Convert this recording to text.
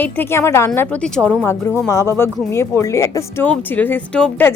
থেকে আমার রান্নার প্রতি চরম আগ্রহ। মা বাবা ঘুমিয়ে পড়লে একটা স্টোভ ছিল, সেই স্টোভটা।